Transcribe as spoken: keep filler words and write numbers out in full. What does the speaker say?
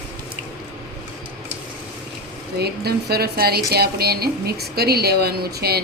તો એકદમ સરસ આ રીતે આપણે એને મિક્સ કરી લેવાનું છે.